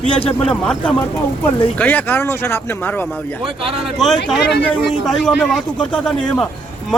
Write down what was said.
PI સાહેબ મને મારતા મારતા ઉપર લઈ ગયા. કયા કારણોસર આપને મારવામાં આવ્યા? કોઈ કારણ નહીં. હું એ બાયું અમે વાતો કરતા હતા ને એમાં.